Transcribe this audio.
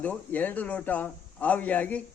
ಅದು 2 ಲೋಟ ಆವಿಯಾಗಿ.